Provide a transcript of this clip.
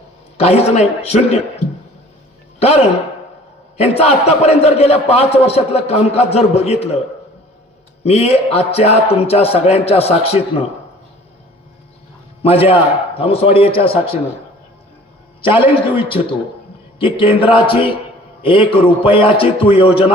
काहीच नाही, शून्य. कारण ह्यांचं आत्तापर्यंत जर गेल्या 5 वर्षातलं कामकाज जर बघितलं, मी आजच्या तुमच्या सगळ्यांच्या साक्षीतनं, माझ्या थॉमसवाडियाच्या साक्षीनं चॅलेंज देऊ इच्छितो की केंद्राची 1 रुपयाची तू योजना.